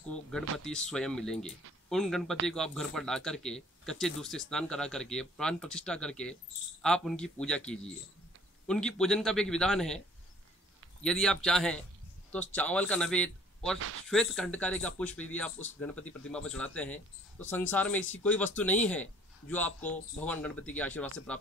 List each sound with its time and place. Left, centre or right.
0.3 s speech: centre
13.7 s speech: right
14.0 s speech: centre